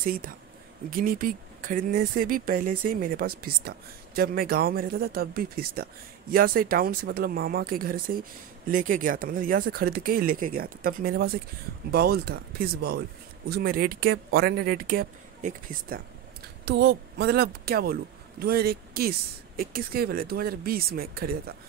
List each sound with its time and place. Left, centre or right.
0.0 s speech: right